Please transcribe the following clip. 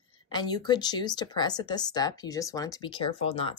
And you could choose to press at this step. You just wanted to be careful not